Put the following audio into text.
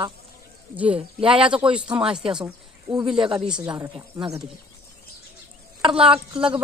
ये ले आया तो कोई थमाश थी वो भी लेगा 20,000 रुपया नगद भी। 4 लाख लगभग।